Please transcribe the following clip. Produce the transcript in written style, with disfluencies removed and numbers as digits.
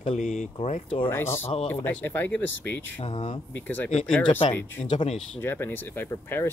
Correct or how If I give a speech, because I prepare a speech in Japanese. In Japanese, if I prepare a